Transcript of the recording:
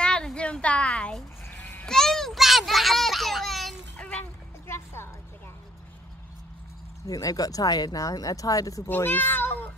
Now they're doing ballet. Now they're doing dressage again. I think they've got tired now. I think they're tired little boys. Now.